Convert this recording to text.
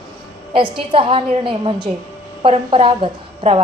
एसटीचा हा निर्णय म्हणजे परंपरागत.